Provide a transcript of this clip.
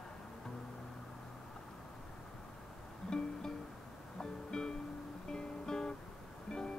(no speech)